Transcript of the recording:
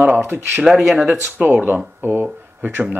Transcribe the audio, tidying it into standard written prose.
Artıq kişilər yenə də çıxdı oradan, o hökmdən.